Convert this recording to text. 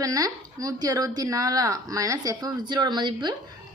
என்ன? 164ஆ? Minus F of ஜீரோட மதிப்பு.